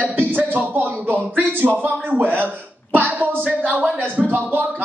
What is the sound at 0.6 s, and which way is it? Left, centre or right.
Speech, right.